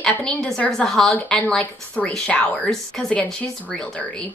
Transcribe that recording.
Eponine deserves a hug and like 3 showers, because again, she's real dirty.